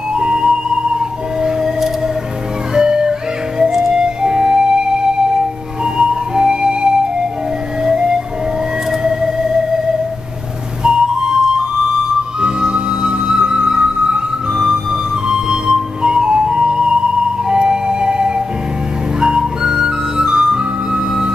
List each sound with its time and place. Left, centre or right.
0.1 s music: right
2.7 s music: centre
5.9 s music: right
10.8 s music: centre
19.1 s flute: centre